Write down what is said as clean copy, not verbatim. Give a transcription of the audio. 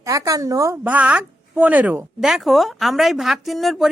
51 ভাগ 15। দেখো, আমরা এই ভাগ চিহ্নের